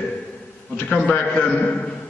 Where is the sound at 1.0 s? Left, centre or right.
Left.